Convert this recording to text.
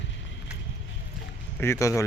હજી તો જો.